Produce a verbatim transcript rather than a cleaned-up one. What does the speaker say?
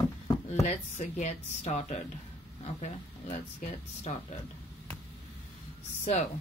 Let's get started. Okay, let's get started. So.